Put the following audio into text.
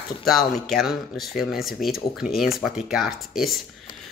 Totaal niet kennen. Dus veel mensen weten ook niet eens wat die kaart is.